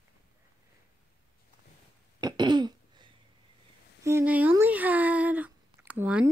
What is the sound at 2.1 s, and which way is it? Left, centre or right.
Throat clearing, centre.